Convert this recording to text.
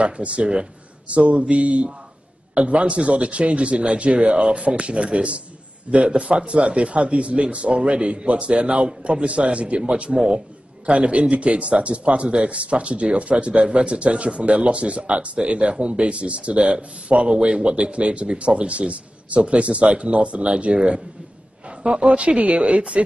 Iraq and Syria. So the advances or the changes in Nigeria are a function of this. The fact that they've had these links already, but they are now publicizing it much more, kind of indicates that it's part of their strategy of trying to divert attention from their losses in their home bases to their far away, what they claim to be provinces. So places like northern Nigeria. Well, Chidi, it's